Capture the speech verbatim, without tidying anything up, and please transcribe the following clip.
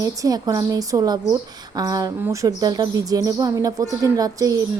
নিয়েছি। এখন আমি ছোলা বুট আর মুসুর ডালটা ভিজিয়ে নেব। আমি না প্রতিদিন রাত্রে।